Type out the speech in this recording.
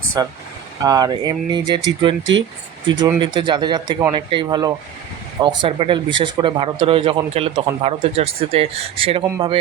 আর এমনি যে টি-20তে জাদেজার থেকে অনেকটাই ভালো অক্ষর প্যাটেল, বিশেষ করে ভারতের হয়ে যখন খেলে তখন ভারতের জার্সিতে সেরকমভাবে।